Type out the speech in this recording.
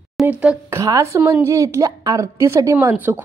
आणि इथं खास म्हणजे इथल्या आरतीसाठी माणसं.